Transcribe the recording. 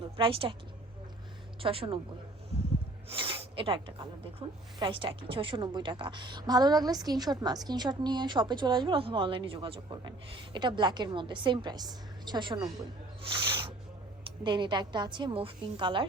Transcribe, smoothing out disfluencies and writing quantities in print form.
প্রাইসটা কি 690। এটা একটা কালার দেখুন, প্রাইসটা কি 690 টাকা। ভালো লাগলে স্ক্রিনশট নিয়ে শপে চলে আসবেন অথবা অনলাইনে যোগাযোগ করবেন। এটা ব্ল্যাকের মধ্যে, সেম প্রাইস 690। দেন এটা একটা আছে mauve pink colour.